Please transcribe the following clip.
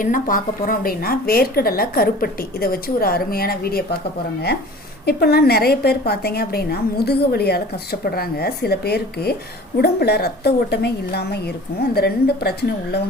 என்ன பார்க்க போகிறோம் அப்படின்னா வேர்க்கடலை கருப்பட்டி இதை வச்சு ஒரு அருமையான வீடியோ பார்க்க போகிறோங்க. இப்போல்லாம் நிறைய பேர் பார்த்தீங்க அப்படின்னா முதுகு வலியால் கஷ்டப்படுறாங்க. சில பேருக்கு உடம்புல ரத்த ஓட்டமே இல்லாமல் இருக்கும். இந்த ரெண்டு பிரச்சனை உள்ளவங்க.